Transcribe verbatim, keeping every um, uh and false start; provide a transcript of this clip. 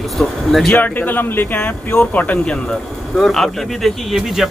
दोस्तों ये आर्टिकल हम लेके आए हैं प्योर कॉटन के अंदर। आप ये भी देखिए, ये भी।